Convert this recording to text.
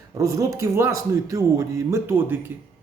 Розробки власної теорії, методики.